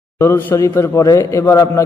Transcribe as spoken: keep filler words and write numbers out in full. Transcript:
দরুদ শরীফের পরে এবার আপনাকে।